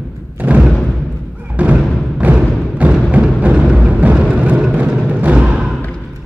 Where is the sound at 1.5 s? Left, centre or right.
Right.